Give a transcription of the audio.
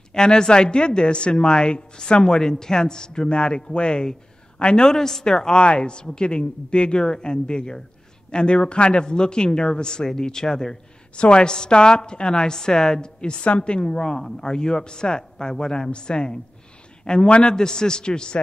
And as I did this in my somewhat intense, dramatic way, I noticed their eyes were getting bigger and bigger, and they were kind of looking nervously at each other. So I stopped and I said, "Is something wrong? Are you upset by what I'm saying?" And one of the sisters said,